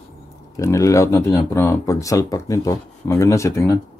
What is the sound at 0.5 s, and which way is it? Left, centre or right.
Speech, centre.